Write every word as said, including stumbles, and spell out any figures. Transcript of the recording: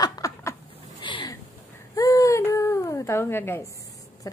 Aduh, tahu nggak guys?